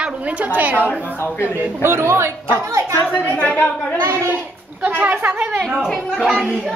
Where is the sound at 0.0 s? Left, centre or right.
Right.